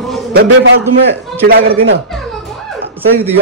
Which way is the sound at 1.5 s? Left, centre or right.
Right.